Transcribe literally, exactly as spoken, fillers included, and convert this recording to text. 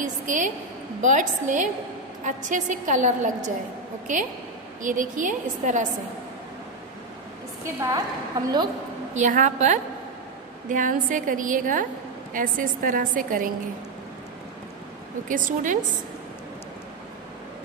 इसके बर्ड्स में अच्छे से कलर लग जाए। ओके, ये देखिए इस तरह से। इसके बाद हम लोग यहाँ पर ध्यान से करिएगा, ऐसे इस तरह से करेंगे। Okay students.